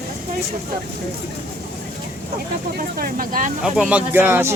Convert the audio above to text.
Ito po, Pastor, mag-ano Opo, kami ng asawa ko.